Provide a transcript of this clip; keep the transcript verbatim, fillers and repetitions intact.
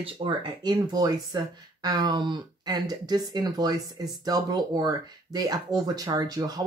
Or an invoice, um, and this invoice is double or they have overcharged you.